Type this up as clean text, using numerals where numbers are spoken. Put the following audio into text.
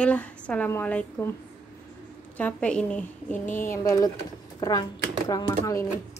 Assalamualaikum. Capek ini embelut kerang, kerang mahal ini.